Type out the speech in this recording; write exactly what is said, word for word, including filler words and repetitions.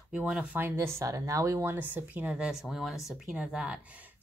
We want to find this out, and now we want to subpoena this, and we want to subpoena that.